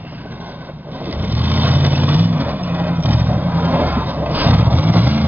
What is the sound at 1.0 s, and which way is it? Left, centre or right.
Vehicle, right.